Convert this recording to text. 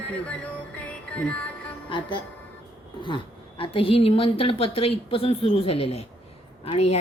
आता ही निमंत्रणपत्र इथपासून सुरू झालेलं आहे आणि ह्या.